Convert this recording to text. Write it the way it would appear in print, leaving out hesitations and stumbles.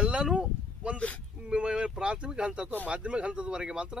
ಎಲ್ಲನೂ ಒಂದು ಪ್ರಾಥಮಿಕ ಹಂತ ಅಥವಾ ಮಾಧ್ಯಮಿಕ ಹಂತದವರೆಗೆ ಮಾತ್ರ.